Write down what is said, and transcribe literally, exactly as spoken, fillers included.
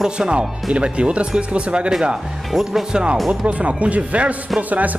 Profissional, ele vai ter outras coisas que você vai agregar. Outro profissional, outro profissional. Com diversos profissionais você